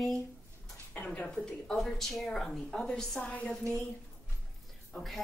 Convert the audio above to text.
And I'm going to put the other chair on the other side of me. Okay.